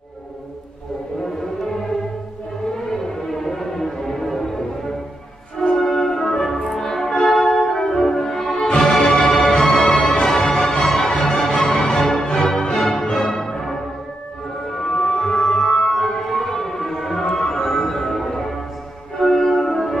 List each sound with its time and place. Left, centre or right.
2.9 s music: centre
5.8 s music: centre
10.2 s music: centre
15.9 s music: centre
16.2 s civil defense siren: centre
19.1 s music: centre